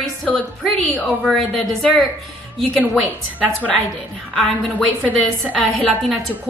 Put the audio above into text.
To look pretty over the dessert, you can wait. That's what I did. I'm gonna wait for this gelatina to cool.